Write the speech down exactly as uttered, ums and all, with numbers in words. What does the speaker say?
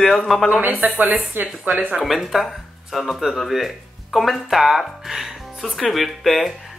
Videos mamalones. Comenta cuáles, cuáles son. Comenta, o sea, no te olvides comentar, suscribirte.